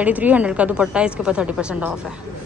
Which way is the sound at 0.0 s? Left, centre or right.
Centre.